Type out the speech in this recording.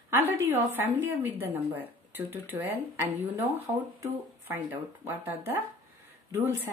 Already you are familiar with the number 2 to 12 and you know how to find out what are the rules.